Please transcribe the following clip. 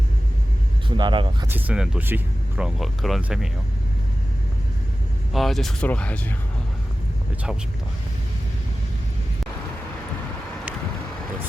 두 나라가 같이 쓰는 도시 그런 셈이에요. 아, 이제 숙소로 가야지. 아, 빨리 자고 싶다. 네,